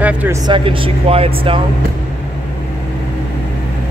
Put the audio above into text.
After a second, she quiets down.